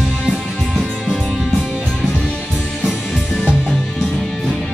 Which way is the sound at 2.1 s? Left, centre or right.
Left.